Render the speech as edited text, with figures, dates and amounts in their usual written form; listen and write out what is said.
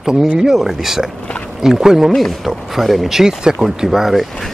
Migliore di sé. In quel momento fare amicizia, coltivare.